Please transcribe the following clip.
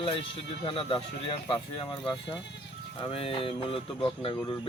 ঈশ্বরদী থানা দাশুড়িয়ার পাশেই আমার বাসা। আমি মূলত বকনা গরুর।